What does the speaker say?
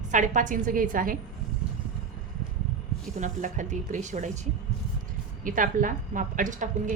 5.5 inch घ्यायचं आहे. इथून आपल्याला खाली एक रेष ओढायची. इथं आपला माप ॲडजस्ट टाकून घ्यायचं.